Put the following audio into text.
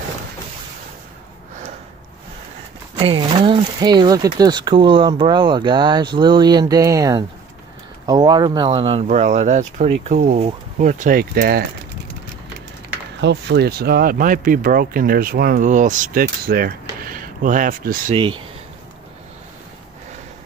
And hey, look at this cool umbrella, guys. Lily and Dan. A watermelon umbrella. That's pretty cool. We'll take that. Hopefully it's, it might be broken. There's one of the little sticks there. We'll have to see.